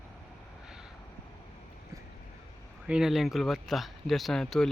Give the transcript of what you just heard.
Finally ಎಂಕುಲು ಬತ್ತ ದೇವಸ್ಥಾನ ತೂಲೆ.